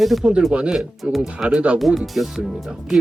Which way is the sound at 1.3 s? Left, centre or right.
Right.